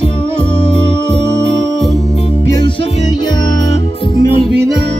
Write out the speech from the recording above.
Pienso que ya me olvidaste.